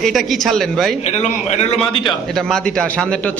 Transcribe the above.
এটা কি ছাড়লেন ভাই? এটা হলো মাদিটা। এটা মাদিটা, সামনেরটা হচ্ছে।